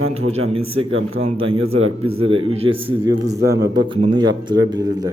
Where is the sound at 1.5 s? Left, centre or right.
Right.